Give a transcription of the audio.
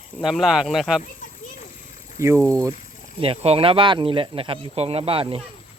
น้ำหลากนะครับ อยู่เนี่ยคลองหน้าบ้านนี่แหละนะครับ อยู่คลองหน้าบ้านนี่